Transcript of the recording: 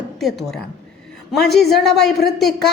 तो राम. माझी जनाबाई प्रत्येक.